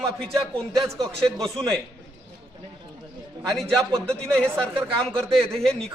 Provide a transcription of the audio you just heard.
माफीच्या कोणत्याच कक्षेत बसू नये आणि ज्या पद्धतीने हे सरकार काम करते ते हे.